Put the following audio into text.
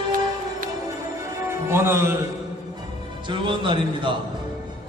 오늘 즐거운 날입니다.